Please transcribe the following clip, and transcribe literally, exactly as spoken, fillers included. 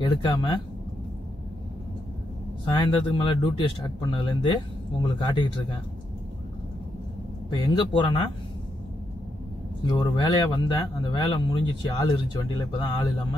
எடுக்காமல் சாயந்தரத்துக்கு மேலே டியூட்டியை ஸ்டார்ட் பண்ணதுலேருந்து உங்களுக்கு காட்டிக்கிட்டு இருக்கேன். இப்போ எங்கே போகிறேன்னா, இங்கே ஒரு வேலையாக வந்தேன். அந்த வேலை முடிஞ்சிச்சு, ஆள் இருந்துச்சு வண்டியில். இப்போ தான் ஆள் இல்லாமல்.